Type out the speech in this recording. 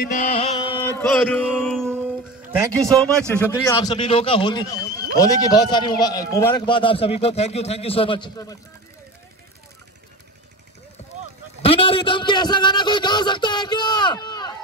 ना करूं। Thank you so much, शुक्रिया आप सभी लोगों का। होली की बहुत सारी मुबारकबाद आप सभी को। Thank you so much. बिना रिदम के ऐसा गाना कोई गा सकता है क्या?